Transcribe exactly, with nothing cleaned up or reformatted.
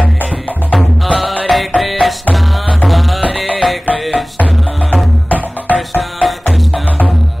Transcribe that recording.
Hare Krishna, Hare Krishna, Krishna Krishna.